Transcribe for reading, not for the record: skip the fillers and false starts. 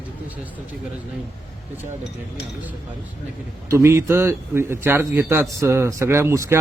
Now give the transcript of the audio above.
जिथे शस्त्राची गरज नाही त्याच्यावर डेफिनेटली आम्ही शिफारिश नेगेटिव्ह. तुम्ही इथं चार्ज घेताच सगळ्या मुसक्या.